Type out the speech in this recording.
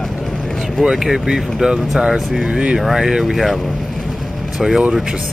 It's your boy KB from Dubs and Tires TV, and right here we have a Toyota Tracenta.